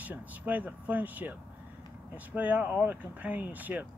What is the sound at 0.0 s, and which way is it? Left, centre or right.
Speech, right.